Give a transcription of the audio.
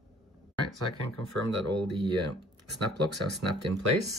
All right, so I can confirm that all the Snaplocks have snapped in place.